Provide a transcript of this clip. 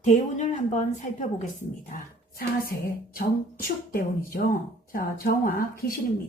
대운을 한번 살펴보겠습니다. 4세 정축대운이죠. 자, 정화 기신입니다.